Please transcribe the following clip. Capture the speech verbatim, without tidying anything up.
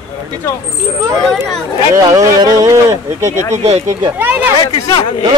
ए, हळूहळू, अरे एक एक एक एक घ्या, एक एक घ्या.